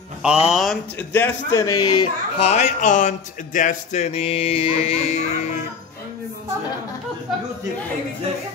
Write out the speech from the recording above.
Aunt Destiny. Hi, Aunt Destiny. Beautiful.